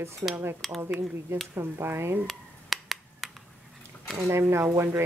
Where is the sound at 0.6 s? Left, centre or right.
Centre.